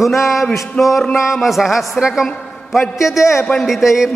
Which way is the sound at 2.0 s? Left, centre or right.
Centre.